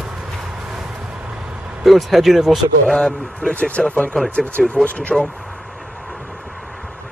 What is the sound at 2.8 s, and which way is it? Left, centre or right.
Speech, centre.